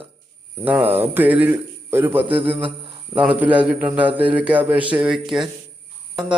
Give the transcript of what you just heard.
പേരിൽ ഒരു പദ്ധതി നടപ്പിലാക്കിയിട്ടുണ്ട്. അതിലേക്ക് അപേക്ഷ വയ്ക്കാൻ.